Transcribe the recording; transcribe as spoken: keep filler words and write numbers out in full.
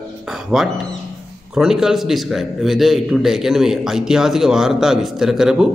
What chronicles described, whether it would, ඒ කියන්නේ මේ ඓතිහාසික වාර්තා විස්තර කරපු.